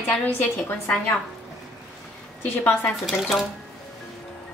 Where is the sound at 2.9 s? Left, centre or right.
Centre.